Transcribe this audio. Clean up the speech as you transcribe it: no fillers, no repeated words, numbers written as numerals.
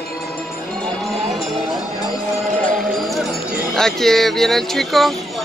Aquí viene el chico.